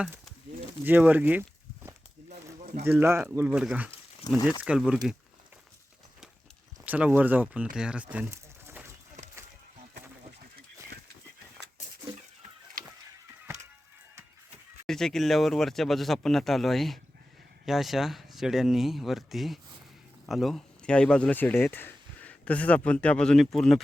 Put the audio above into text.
जेवर्गी, जिल्हा गुलबर्गा, म्हणजेच कलबुर्गी. चला वर जाऊ आपण आता या रस्त्याने. च्या किल्ल्यावर वरच्या बाजूस आपण आता आलो आहे. या अशा शेड्यांनी वरती आलो. ह्याही बाजूला शेड्या आहेत. तसंच आपण त्या बाजूने पूर्ण.